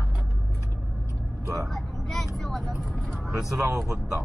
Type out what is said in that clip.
对啊。你可以吃我的薯条啊。可是吃饭会昏倒。